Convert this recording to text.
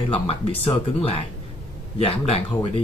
Lòng mạch bị xơ cứng lại, giảm đàn hồi đi.